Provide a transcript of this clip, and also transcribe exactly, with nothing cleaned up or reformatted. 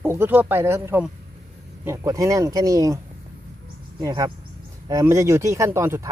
ปลูกทั่วๆไปนะครับท่านผู้ชม เนี่ยกดให้แน่นแค่นี้เอง เนี่ยครับ เออมันจะอยู่ที่ขั้นตอนสุดท้าย